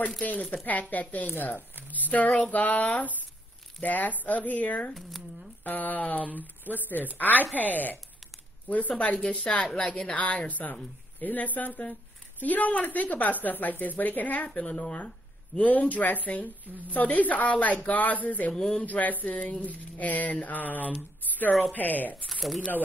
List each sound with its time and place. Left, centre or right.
0.2 s speech: left
1.9 s a sound: left
2.5 s speech: left
14.5 s speech: left
18.5 s speech: centre
18.8 s speech: left
22.2 s speech: centre